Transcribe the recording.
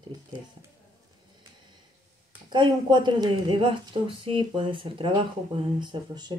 Tristeza. Acá hay un 4 de bastos, sí, puede ser trabajo, pueden ser proyectos.